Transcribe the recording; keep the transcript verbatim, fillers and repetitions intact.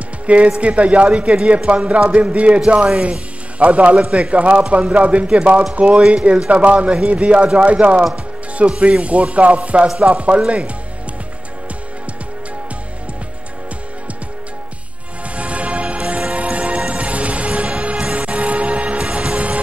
Case की तैयारी के लिए पंद्रह दिन दिए जाएं। अदालत ने कहा पंद्रह दिन के बाद कोई इल्तवा नहीं दिया जाएगा। सुप्रीम कोर्ट का फैसला पढ़ लें।